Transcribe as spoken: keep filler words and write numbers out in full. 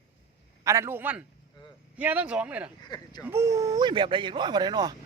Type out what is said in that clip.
อันนั้นลูกมัน เออ เฮียทั้งสองเลยนะ บุ้ยแบบใดอีกร้อยมาได้เนาะ.